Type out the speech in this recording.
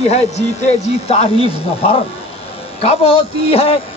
है जीते जी तारीफ ज़फर, कब होती है।